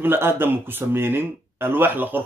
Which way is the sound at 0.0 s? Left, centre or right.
Right.